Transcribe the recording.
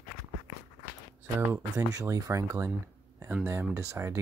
So eventually Franklin and them decide to